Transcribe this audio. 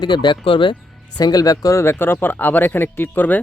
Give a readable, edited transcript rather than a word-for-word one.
থেকে ব্যাক করবে, single back করবে। ব্যাক করার পর আবার এখানে ক্লিক করবে।